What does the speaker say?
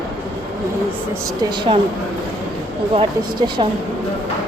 Station, Guwahati station.